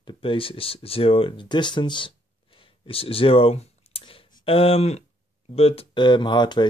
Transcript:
The pace is 0, the distance is 0. But heart rate.